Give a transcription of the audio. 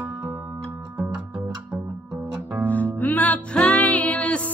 My pain is